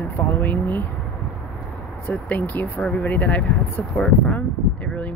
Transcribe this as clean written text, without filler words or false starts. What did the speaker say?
Following me. So thank you for everybody that I've had support from. It really